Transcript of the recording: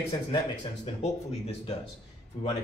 Makes sense and that makes sense, then hopefully this does. If we want to